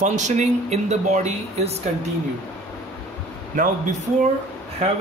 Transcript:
Functioning in the body is continued. Now before having